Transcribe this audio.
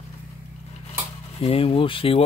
And we'll see what